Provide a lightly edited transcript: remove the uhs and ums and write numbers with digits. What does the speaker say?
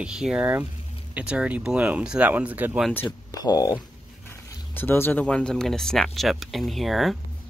Here, it's already bloomed, so that one's a good one to pull. So those are the ones I'm going to snatch up in here.